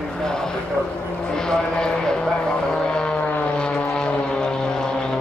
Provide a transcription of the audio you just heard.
Now because Back on the